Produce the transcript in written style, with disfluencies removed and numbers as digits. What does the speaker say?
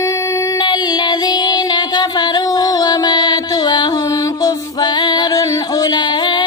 الذين كفروا وماتوا وهم كفار أولئك.